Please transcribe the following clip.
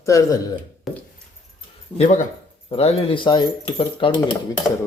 तयार झालेला आहे. हे बघा, राहिलेली साय ती परत काढून घ्यायची मिक्सरला.